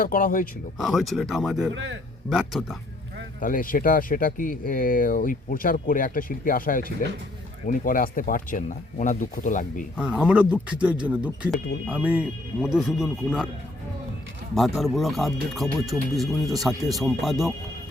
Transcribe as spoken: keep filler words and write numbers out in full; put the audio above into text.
করা হয়েছিল। হ্যাঁ, হয়েছিল, এটা আমাদের ব্যর্থতা। তাহলে সেটা সেটা কি এ, ওই প্রচার করে একটা শিল্পী আশায় ছিলেন, উনি পরে আসতে পারছেন না, ওনার দুঃখ তো লাগবেই। হ্যাঁ, আমরা দুঃখিত, এর জন্য দুঃখিত। আমি মধুসূদন কুনার, ভাতার ব্লক আপডেট খবর চব্বিশ গণিত সাথে সম্পাদক।